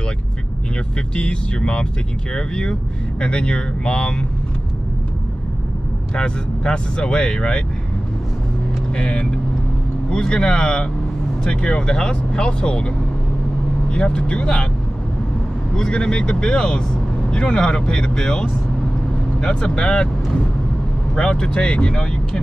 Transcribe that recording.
Like in your 50s, your mom's taking care of you, and then your mom passes away, right? And who's gonna take care of the household? You have to do that. Who's gonna make the bills? You don't know how to pay the bills. That's a bad route to take. You know, you can.